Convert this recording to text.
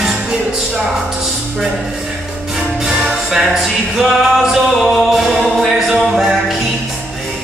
Will start to spread. Fancy gloves, oh, where's all my Keith?